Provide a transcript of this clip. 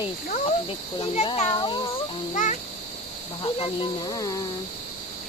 Guys, update ko lang guys ang baha kanina.